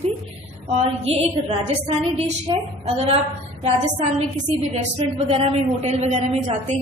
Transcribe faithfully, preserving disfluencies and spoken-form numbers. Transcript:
और ये एक राजस्थानी डिश है। अगर आप राजस्थान में किसी भी रेस्टोरेंट वगैरह में, होटल वगैरह में जाते